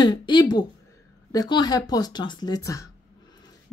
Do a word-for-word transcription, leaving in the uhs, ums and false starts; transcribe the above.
Igbo, they can't help us translate am.